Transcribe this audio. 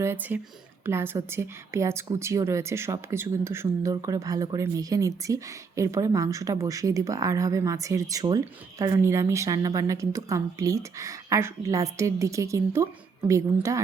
রয়েছে, প্লাস হচ্ছে পেঁয়াজ কুচিও রয়েছে। সব কিছু কিন্তু সুন্দর করে ভালো করে মেখে নিচ্ছি। এরপরে মাংসটা বসিয়ে দিব, আর হবে মাছের ঝোল, কারণ নিরামিষ রান্নাবান্না কিন্তু কমপ্লিট। আর লাস্টের দিকে কিন্তু বেগুনটা।